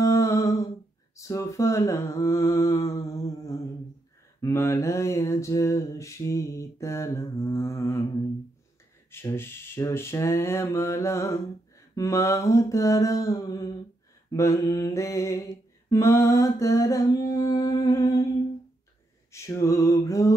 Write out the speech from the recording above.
সুফলাং মলয়জ শীতলাং শস্য শ্যামলাং মাতরম বন্দে মাতরম। শুভ্র।